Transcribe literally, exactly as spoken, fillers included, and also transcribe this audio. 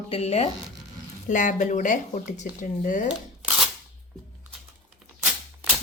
ബോട്ടിലിൽ ലാബിലൂടെ ഒട്ടിച്ചിട്ടുണ്ട്.